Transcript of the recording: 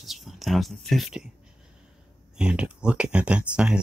Is 5050. And look at that size.